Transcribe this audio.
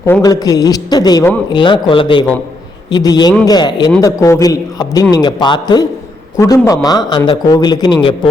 உங்களுக்கு இஷ்ட தெய்வம் இல்லைன்னா குல தெய்வம் இது எங்கே, எந்த கோவில் அப்படின்னு நீங்கள் பார்த்து குடும்பமாக அந்த கோவிலுக்கு நீங்கள்.